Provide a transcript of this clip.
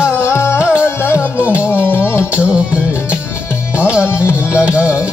नाम होठों पे आने लगा।